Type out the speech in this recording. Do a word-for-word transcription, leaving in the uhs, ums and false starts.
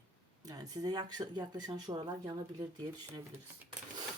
Yani size yaklaşan şu aralar yanabilir diye düşünebiliriz.